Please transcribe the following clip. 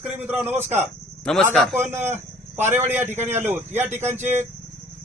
शेतकरी मित्रांनो, नमस्कार. नमस्कार. आज आपण पारेवाडी या ठिकाणी आलो आहोत. या ठिकाणचे.